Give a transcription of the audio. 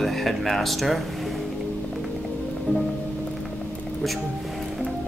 The headmaster. Which one?